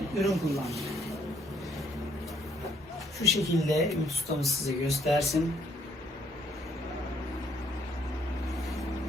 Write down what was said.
Ürün kullandık. Şu şekilde Ümit Ustamız size göstersin.